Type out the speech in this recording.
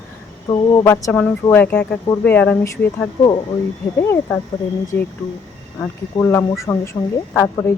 তো ও বাচ্চা মানুষ, ও একা একা করবে আর আমি শুয়ে থাকবো, ওই ভেবে তারপরে নিজে একটু আর কি করলাম ওর সঙ্গে সঙ্গে। তারপরে।